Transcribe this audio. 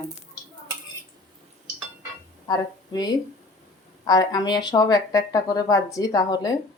আরেক পিস। আর আমি সব একটা একটা করে ভাজছি, তাহলে।